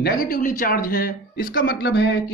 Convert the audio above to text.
Negatively charge है। इसका मतलब है कि